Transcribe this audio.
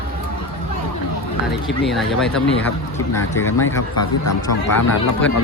ในคลิปนี้นะอย่าไว้ทำนี่ครับ คลิปหน้าเจอกันไหมครับ ฝากติดตามช่องฟ้าอำนาจลำเพื่อน